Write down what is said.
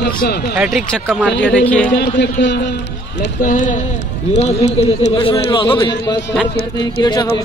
Hat trick छक्का मार दिया। देखिए लगता है युवराज सिंह के जैसे बल्लेबाजी।